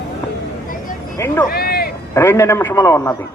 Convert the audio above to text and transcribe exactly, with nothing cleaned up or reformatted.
రెండు రెండు నిమిషములు ఉన్నది.